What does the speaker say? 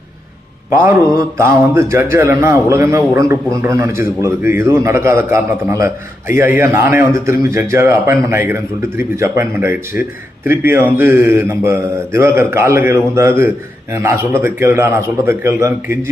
பாரு தான் வந்து ஜட்ஜா இல்லைன்னா உலகமே உருண்டு புருண்டுன்னு நினச்சது போல இருக்குது. எதுவும் நடக்காத காரணத்தினால ஐயா ஐயா நானே வந்து திரும்பி ஜட்ஜாவே அப்பாயின்மெண்ட் ஆகிக்கிறேன்னு சொல்லிட்டு திருப்பி அப்பாயின்மெண்ட் ஆகிடுச்சு. திருப்பியே வந்து நம்ம திவாகர் காலில் கையில் வந்தாவது நான் சொல்கிறத கேளுடா, நான் சொல்கிறத கேளுடான்னு கெஞ்சி.